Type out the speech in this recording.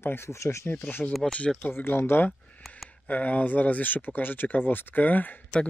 Państwu wcześniej, proszę zobaczyć, jak to wygląda. A zaraz jeszcze pokażę ciekawostkę. Tak.